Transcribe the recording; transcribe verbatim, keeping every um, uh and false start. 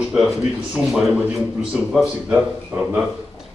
Что, видите, сумма эм один плюс эм два всегда равна.